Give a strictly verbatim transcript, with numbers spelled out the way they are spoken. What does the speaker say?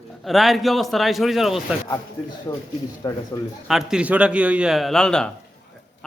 রায়ের কি অবস্থা? রায় সরিষার অবস্থা? আটত্রিশশো তিরিশ টাকা চল্লিশ। আটত্রিশ, ওটা কি ওই আহ, লালটা?